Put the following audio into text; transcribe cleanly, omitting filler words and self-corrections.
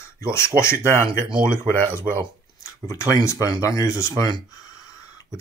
You've got to squash it down and get more liquid out as well. With a clean spoon, don't use a spoon.